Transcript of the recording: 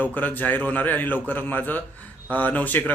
लवकरच जाहीर होणार आहे आणि लवकरच माझं 900 1.